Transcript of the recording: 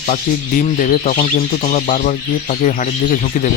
পাখি ডিম দেবে তখন কিন্তু তোমরা বারবার গিয়ে পাখির হাঁড়ির দিকে ঝুঁকি দেবে।